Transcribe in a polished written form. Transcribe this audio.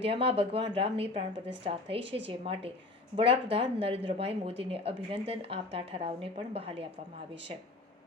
અયોધ્યામાં ભગવાન રામની પ્રાણ પ્રતિષ્ઠા થઈ છે, જે માટે વડાપ્રધાન નરેન્દ્રભાઈ મોદીને અભિનંદન આપતા ઠરાવને પણ બહાલી આપવામાં આવી છે.